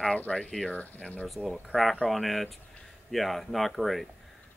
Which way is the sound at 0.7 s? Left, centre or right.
Left.